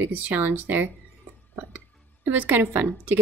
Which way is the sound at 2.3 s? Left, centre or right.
Right.